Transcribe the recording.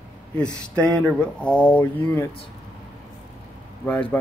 is standard with all units. Rides by